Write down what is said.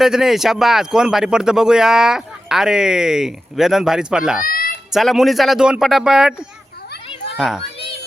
नाही, शाबास. कोण भारी पडतं बघूया. अरे, वेदांत भारीच पडला. चला मुली, चला दोन पटापट. हां.